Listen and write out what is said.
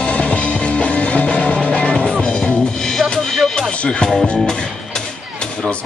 Przychodzi.